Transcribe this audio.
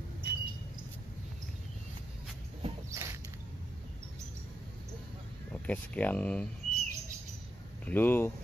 Oke, sekian dulu.